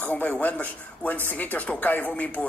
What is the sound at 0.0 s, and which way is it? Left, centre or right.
Speech, left.